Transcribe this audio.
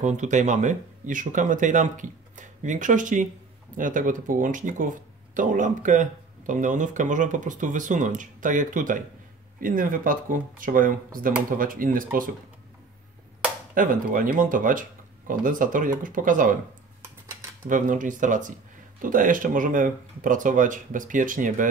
Tutaj mamy i szukamy tej lampki. W większości tego typu łączników tą lampkę, tą neonówkę możemy po prostu wysunąć, tak jak tutaj. W innym wypadku trzeba ją zdemontować w inny sposób. Ewentualnie montować kondensator, jak już pokazałem, wewnątrz instalacji. Tutaj jeszcze możemy pracować bezpiecznie,